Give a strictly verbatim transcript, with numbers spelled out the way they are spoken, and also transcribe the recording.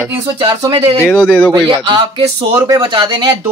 तीन सौ चार सौ में दे दे दे दो, दे दो, कोई बात नहीं। आपके सौ रुपए बचा देने हैं।